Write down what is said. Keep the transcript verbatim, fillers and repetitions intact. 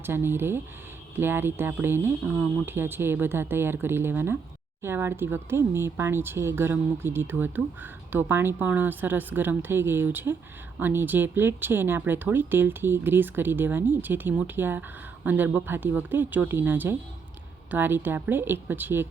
નહીં રહે. એટલે આ રીતે આપણે એને મુઠિયા છે એ બધા તૈયાર કરી લેવાના. મુઠિયા વાળતી વખતે મેં પાણી છે એ ગરમ મૂકી દીધું હતું, તો પાણી પણ સરસ ગરમ થઈ ગયું છે. અને જે પ્લેટ છે એને આપણે થોડી તેલથી ગ્રીસ કરી દેવાની, જેથી મુઠિયા અંદર બફાતી વખતે ચોંટી ન જાય. તો આ રીતે આપણે એક પછી એક.